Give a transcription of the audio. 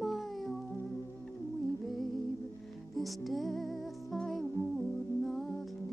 My own wee babe, this death I would not.